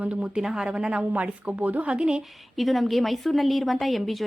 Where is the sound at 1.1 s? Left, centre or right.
Right.